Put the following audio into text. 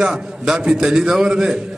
دا پیتلی دور دی.